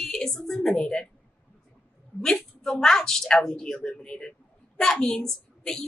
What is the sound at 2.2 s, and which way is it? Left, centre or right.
A woman's voice, centre.